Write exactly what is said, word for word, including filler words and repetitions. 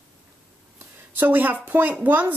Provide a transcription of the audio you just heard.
So we have zero point one.